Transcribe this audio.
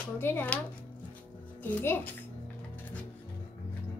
Hold it up. Do this.